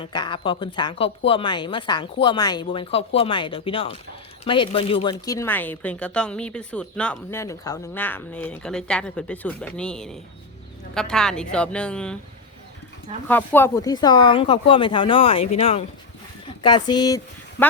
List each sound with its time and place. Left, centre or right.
0.0 s speech: centre
13.2 s speech: centre